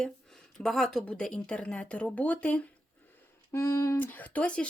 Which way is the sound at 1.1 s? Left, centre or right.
Centre.